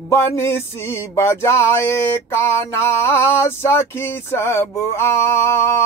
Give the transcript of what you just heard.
बंसी बजाए कान्हा सखी सब।